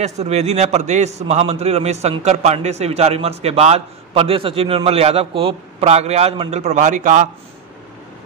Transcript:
चतुर्वेदी ने प्रदेश महामंत्री रमेश शंकर पांडे से विचार विमर्श के बाद प्रदेश सचिव निर्मल यादव को प्रयागराज मंडल प्रभारी का।